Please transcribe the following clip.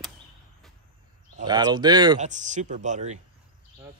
Oh, That'll do. That's super buttery. That's